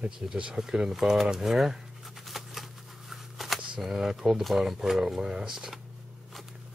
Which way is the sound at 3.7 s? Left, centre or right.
Centre.